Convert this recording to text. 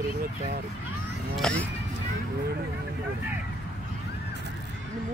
26 6 7 3.